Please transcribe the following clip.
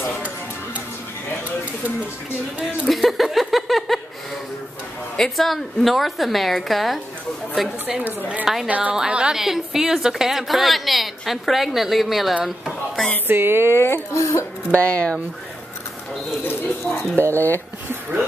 It's on North America. That's not the same as America. I know. I got confused, okay? I'm pregnant. I'm pregnant. Leave me alone. See? Bam. Belly.